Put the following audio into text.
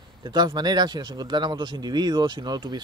De todas maneras, si nos encontráramos dos individuos y no lo tuviésemos